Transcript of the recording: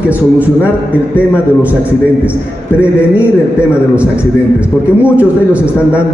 Que solucionar el tema de los accidentes, prevenir el tema de los accidentes, porque muchos de ellos están dando.